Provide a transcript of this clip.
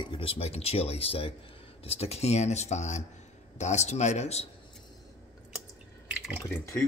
You're just making chili, so just a can is fine. Diced tomatoes. I'll put in 2